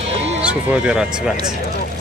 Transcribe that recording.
شوفوا هذه راه تبعت.